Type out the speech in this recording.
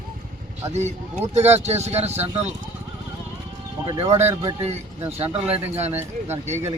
అది పూర్తిగా చేసి కానీ సెంట్రల్ ఒక డివైడర్ పెట్టి దాని సెంట్రల్ లైటింగ్ కానీ దానికి వేయగలిగి.